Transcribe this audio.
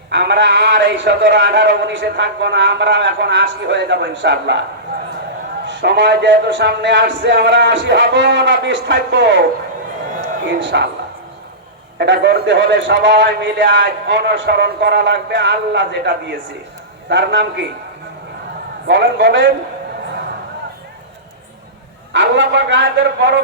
আমরা আর এই 17, 18, 19-এ থাকবো না, আমরা এখন 80 হয়ে যাবো ইনশাআল্লাহ। সময় যেহেতু সামনে আসছে, আমরা 80 হবো না 20 থাকবো ইনশাআল্লাহ। এটা করতে হলে সবাই মিলে আজ অনুসরণ করা লাগবে আল্লাহ যেটা দিয়েছে। তার নাম কি বলেন বলেন? আল্লাহ পাক আয়াতের পর।